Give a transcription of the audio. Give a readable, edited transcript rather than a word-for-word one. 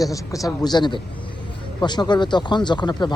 আছে, সব কিছু বুঝে নেবে। প্রশ্ন করবে তখন যখন আপনার।